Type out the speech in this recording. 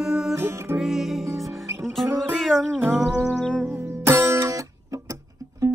The breeze into the unknown.